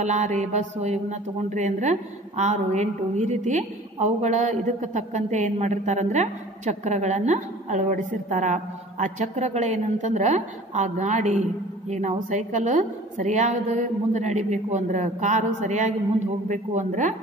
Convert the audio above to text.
Lorry, bus ಇವನ್ನ ತೊಗೊಂಡ್ರಿ ಅಂದ್ರೆ 6, 8 ಈ ರೀತಿ ಅವುಗಳ ಇದಕ್ಕೆ ತಕ್ಕಂತೆ ಏನು ಮಾಡಿರ್ತಾರಂದ್ರೆ ಚಕ್ರಗಳನ್ನು ಅಳವಡಿಸಿರ್ತಾರೆ. ಆ ಚಕ್ರಗಳೇನಂತಂದ್ರೆ ಆ ಗಾಡಿ, ಈಗ ನಾವು ಸೈಕಲ್ ಸರಿಯಾದ ಮುಂದೆ ನಡಿಬೇಕು ಅಂದ್ರೆ, ಕಾರು ಸರಿಯಾಗಿ ಮುಂದೆ ಹೋಗಬೇಕು ಅಂದ್ರೆ.